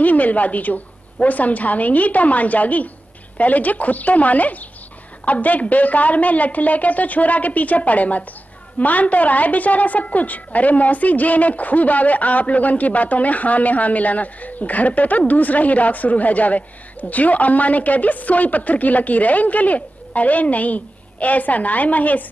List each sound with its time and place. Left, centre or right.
0.0 s a woman's voice: left